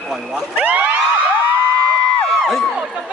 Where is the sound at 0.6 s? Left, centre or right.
Right.